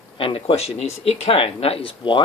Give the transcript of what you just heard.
And the question is, it can. That is why